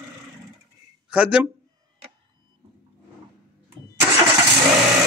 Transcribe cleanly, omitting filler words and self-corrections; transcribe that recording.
خدم.